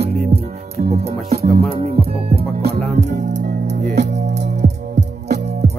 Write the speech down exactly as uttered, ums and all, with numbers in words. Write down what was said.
Ulimi kiboko mashuga mami mapoko mpaka walami, yeah.